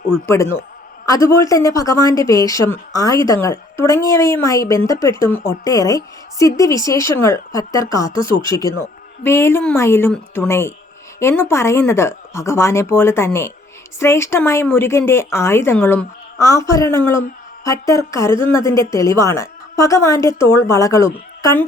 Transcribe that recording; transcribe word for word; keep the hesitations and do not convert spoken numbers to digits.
ഉൾപ്പെടുന്നു. അതുപോലെ തന്നെ ഭഗവാന്റെ വേഷം, ആയുധങ്ങൾ തുടങ്ങിയവയുമായി ബന്ധപ്പെട്ടും ഒട്ടേറെ സിദ്ധിവിശേഷങ്ങൾ ഭക്തർ കാത്തു സൂക്ഷിക്കുന്നു. വേലും മയിലും തുണൈ എന്ന് പറയുന്നത് ഭഗവാനെ പോലെ തന്നെ ശ്രേഷ്ഠമായ മുരുകന്റെ ആയുധങ്ങളും ആഭരണങ്ങളും ഭക്തർ കരുതുന്നതിന്റെ തെളിവാണ്. ഭഗവാന്റെ തോൾ വളകളും കണ്ട.